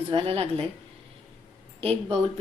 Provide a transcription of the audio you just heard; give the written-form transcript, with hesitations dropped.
शिजवायला लागलं आहे. एक बाऊल.